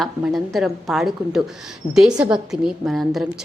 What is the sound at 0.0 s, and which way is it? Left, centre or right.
A woman's voice, centre.